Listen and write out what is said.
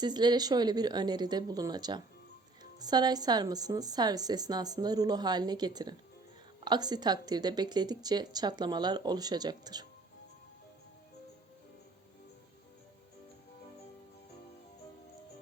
Sizlere şöyle bir öneride bulunacağım. Saray sarmasını servis esnasında rulo haline getirin. Aksi takdirde bekledikçe çatlamalar oluşacaktır.